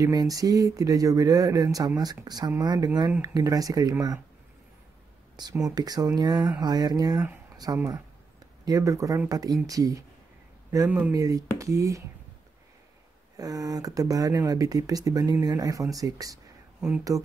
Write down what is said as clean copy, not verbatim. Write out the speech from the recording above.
Dimensi tidak jauh beda dan sama dengan generasi kelima. Semua pikselnya, layarnya sama. Dia berukuran 4 inci dan memiliki ketebalan yang lebih tipis dibanding dengan iPhone 6. Untuk